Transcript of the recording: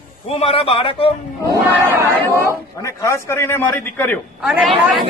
હું મારા બાળકો અને ખાસ કરીને મારી દીકરીઓ. અને ખાસ.